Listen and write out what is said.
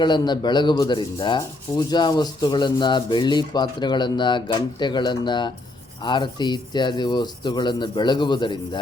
ಬೆಳಗುವುದರಿಂದ, ಪೂಜಾ ವಸ್ತುಗಳನ್ನು, ಬೆಳ್ಳಿ ಪಾತ್ರೆಗಳನ್ನು, ಗಂಟೆಗಳನ್ನು, ಆರತಿ ಇತ್ಯಾದಿ ವಸ್ತುಗಳನ್ನು ಬೆಳಗುವುದರಿಂದ.